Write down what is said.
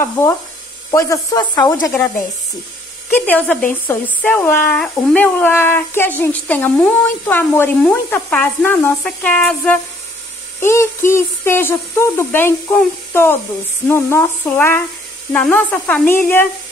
Favor, pois a sua saúde agradece. Que Deus abençoe o seu lar, o meu lar, que a gente tenha muito amor e muita paz na nossa casa e que esteja tudo bem com todos, no nosso lar, na nossa família.